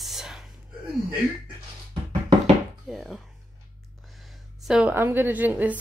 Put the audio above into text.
No. Yeah. So I'm gonna drink this.